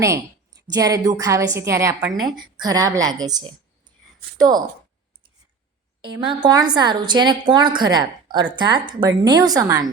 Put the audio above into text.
અને જ્યારે દુઃખ આવે છે ત્યારે આપણને ખરાબ લાગે છે. તો એમાં કોણ સારું છે અને કોણ ખરાબ? અર્થાત બંને સમાન.